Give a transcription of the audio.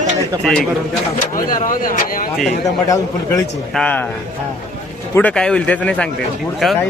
ठीक. ठीक. टमाटे अजून फुलकळीची. हा, पुढं काय होईल त्याचं नाही सांगते का? काही.